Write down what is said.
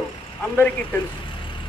అందరికీ తెలుసు.